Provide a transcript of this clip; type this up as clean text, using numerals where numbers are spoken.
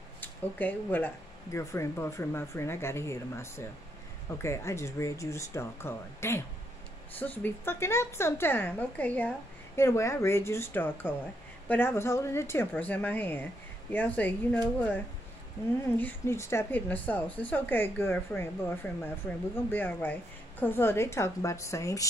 Okay, well, girlfriend, boyfriend, my friend, I got ahead of myself. Okay, I just read you the star card. Damn. Sister be fucking up sometime. Okay, y'all. Anyway, I read you the star card. But I was holding the Temperance in my hand. Y'all say, you know what? You need to stop hitting the sauce. It's okay, girlfriend, boyfriend, my friend. We're going to be all right. Because they talking about the same shit.